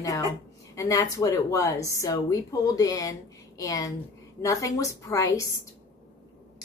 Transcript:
Know, and that's what it was. So we pulled in and nothing was priced.